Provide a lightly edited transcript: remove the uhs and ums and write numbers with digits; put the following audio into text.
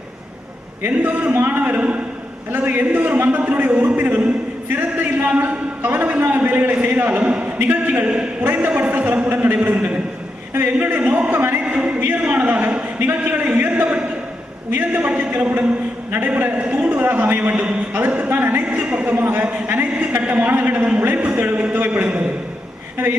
எந்த ஒரு மாணவரும் அல்லது எந்த ஒரு மன்றத்தினுடைய உறுப்பினரும் சிரத்தை இல்லாமல் கவனம் இல்லாமல் வேலைகளை செய்தாலும் நிகழ்ச்சிகள் குறைந்தபட்ச சிறப்புடன் நடைபெறுகின்றன. எனவே எங்களுடைய நோக்கம் அனைத்தும் உயர்வானதாக நிகழ்ச்சிகளை உயர்ந்தபட்ச சிறப்புடன் நடைபெற தூண்டுவதாக அமைய வேண்டும். அதற்குத்தான் அனைத்து பக்கமாக அனைத்து கட்ட மாணவர்களிடமும் உழைப்பு தேவைப்படுகின்றது. எனவே.